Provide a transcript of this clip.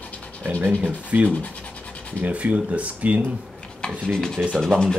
And then you can feel the skin. Actually, there's a lump.